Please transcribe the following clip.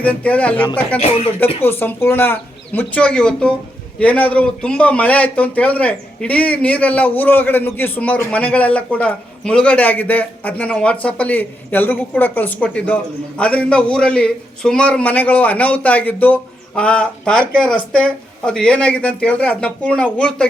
ಅಂತೇಳಿ ಅಲ್ಲಿರ್ತಕ್ಕಂಥ ಒಂದು ಡಕ್ಕು ಸಂಪೂರ್ಣ ಮುಚ್ಚೋಗಿ ಇವತ್ತು ಏನಾದರೂ ತುಂಬ ಮಳೆ ಆಯಿತು ಅಂತ ಹೇಳಿದ್ರೆ ಇಡೀ ನೀರೆಲ್ಲ ಊರೊಳಗಡೆ ನುಗ್ಗಿ ಸುಮಾರು ಮನೆಗಳೆಲ್ಲ ಕೂಡ ಮುಳುಗಡೆ ಆಗಿದೆ. ಅದನ್ನ ನಾವು ವಾಟ್ಸಪ್ಪಲ್ಲಿ ಎಲ್ರಿಗೂ ಕೂಡ ಕಳಿಸ್ಕೊಟ್ಟಿದ್ದು. ಅದರಿಂದ ಊರಲ್ಲಿ ಸುಮಾರು ಮನೆಗಳು ಅನಾಹುತ ಆಗಿದ್ದು, ಆ ತಾರ್ಕೆ ರಸ್ತೆ ಅದು ಏನಾಗಿದೆ ಅಂತ ಹೇಳಿದ್ರೆ ಅದನ್ನ ಪೂರ್ಣ ಹೂಳು.